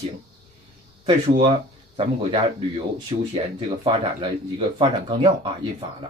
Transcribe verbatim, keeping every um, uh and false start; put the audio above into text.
行。再说咱们国家旅游休闲这个发展了一个发展纲要啊，印发了。